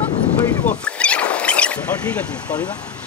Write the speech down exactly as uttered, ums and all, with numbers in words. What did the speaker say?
ଏଇଠି ବସ। ହଉ, ଠିକ୍ ଅଛି, କରିବା।